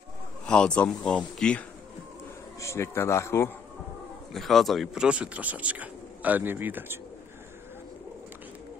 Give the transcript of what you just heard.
Chodzą gołąbki. Śnieg na dachu. Chodzą i pruszy troszeczkę, ale nie widać.